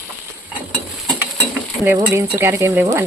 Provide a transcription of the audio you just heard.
లేవు, beans, carrot ఏం లేవు.